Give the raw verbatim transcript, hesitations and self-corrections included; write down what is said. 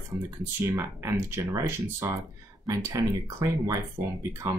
From the consumer and the generation side, maintaining a clean waveform becomes